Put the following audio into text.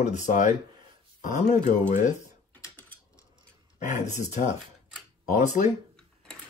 To the side. I'm gonna go with, man, this is tough. Honestly,